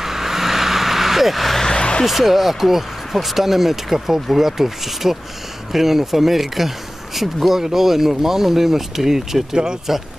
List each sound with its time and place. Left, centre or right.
0.0 s vehicle: centre
1.6 s a sound: left
2.0 s speech: centre